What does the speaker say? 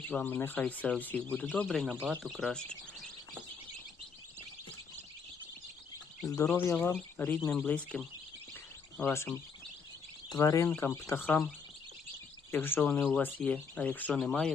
Вам нехай все у всіх буде добре і набагато краще. Здоров'я вам, рідним, близьким, вашим тваринкам, птахам, якщо вони у вас є, а якщо немає,